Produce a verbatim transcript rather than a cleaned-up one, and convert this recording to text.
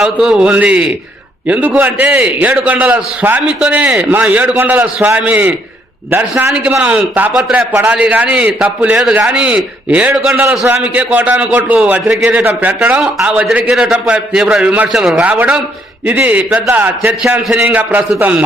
అవుతూ ఉంది. ఎందుకు అంటే ఏడుకొండల స్వామితోనే మనం ఏడుకొండల స్వామి దర్శనానికి మనం తాపత్రయ పడాలి కానీ తప్పు లేదు. కానీ ఏడుకొండల స్వామికే కోటాను కోట్లు వజ్రకిరీటం పెట్టడం, ఆ వజ్రకిరీటంపై తీవ్ర విమర్శలు రావడం, ఇది పెద్ద చర్చాంశనీయంగా ప్రస్తుతం.